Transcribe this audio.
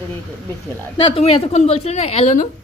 বেশি লাগে। না, তুমি এতক্ষণ বলছিলে না অ্যালোনো।